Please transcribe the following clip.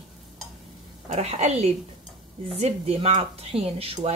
رح اقلب الزبدة مع الطحين شوي.